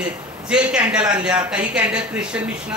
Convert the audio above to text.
Jail candle आणल्या, काही candle Christian missionary.